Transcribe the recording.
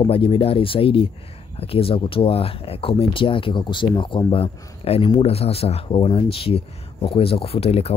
Kwamba Jemedari Saidi akiweza kutoa komenti yake kwa kusema kwamba ni muda sasa wa wananchi wa kuweza kufuta ile.